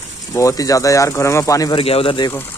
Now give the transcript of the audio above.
बहुत ही ज़्यादा यार, घरों में पानी भर गया उधर देखो।